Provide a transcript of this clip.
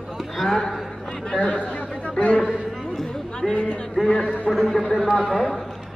হ্যাঁ, DS sporting captain মহাশয়।